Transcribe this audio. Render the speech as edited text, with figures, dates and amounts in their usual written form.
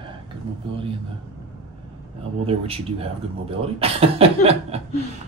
Good mobility in the elbow there, which you do have good mobility.